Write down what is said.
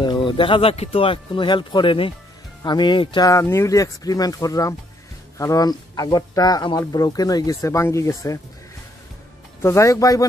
তো দেখা যাক কিতা কোনো হেল্প করে নি। আমি একটা নিউলি এক্সপেরিমেন্ট করলাম, কারণ আগরটা আমার ব্রোকেন অই গেছে, ভাঙ্গি গেছে। তো যাই হোক ভাই বোন।